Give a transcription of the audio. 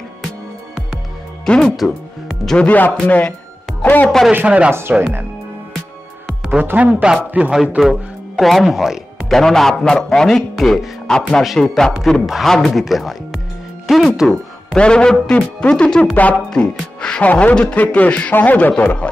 কিন্তু যদি আপনি কোঅপারেশনের আশ্রয় নেন, প্রথম প্রাপ্তি হয়তো কম হয়, কেননা আপনার অনেককে আপনার সেই প্রাপ্তির ভাগ দিতে হয়, কিন্তু পরবর্তী প্রতিটি প্রাপ্তি সহজ থেকে সহজতর হয়।